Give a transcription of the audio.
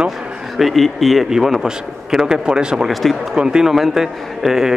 Y bueno, pues creo que es por eso, porque estoy continuamente